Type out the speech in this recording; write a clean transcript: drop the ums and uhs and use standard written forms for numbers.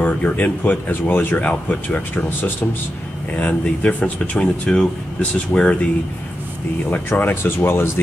Your input as well as your output to external systems. And the difference between the two, this is where the electronics as well as